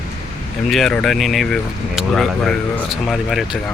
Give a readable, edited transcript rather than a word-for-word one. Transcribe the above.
எம்ஜிஆரோட நினைவு ஒரு சமாதி மாதிரி வச்சுருக்காங்க.